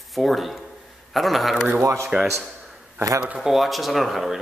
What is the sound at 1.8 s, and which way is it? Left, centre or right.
Speech, right.